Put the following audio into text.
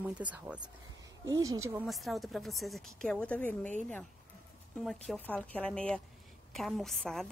Muitas rosas. E, gente, eu vou mostrar outra pra vocês aqui, que é outra vermelha. Uma que eu falo que ela é meia camurçada.